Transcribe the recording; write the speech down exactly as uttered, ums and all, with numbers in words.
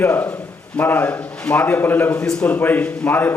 మన మాదిగ పల్లెలకు తీసుకొని పోయి మాదిగ.